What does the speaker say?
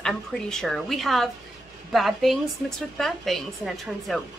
I'm pretty sure we have bad things mixed with bad things, and it turns out